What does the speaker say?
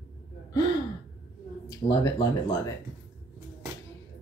Love it, love it, love it.